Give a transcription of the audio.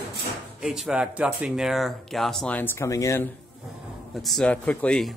HVAC ducting there, gas lines coming in. Let's quickly